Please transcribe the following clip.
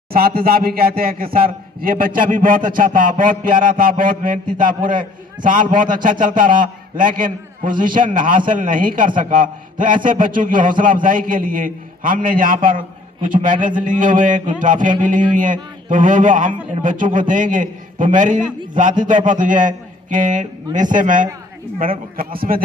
असातिज़ा भी कहते हैं कि सर ये बच्चा भी बहुत अच्छा था, बहुत प्यारा था, बहुत मेहनती था, पूरे साल बहुत अच्छा चलता रहा, लेकिन पोजीशन हासिल नहीं कर सका। तो ऐसे बच्चों की हौसला अफजाई के लिए हमने यहाँ पर कुछ मेडल्स लिए हुए हैं, कुछ ट्रॉफियाँ भी ली हुई हैं, तो वो हम इन बच्चों को देंगे। तो मेरी ज़ाती तौर पर तो यह है कि मैं से मैं मैडम क्लास में।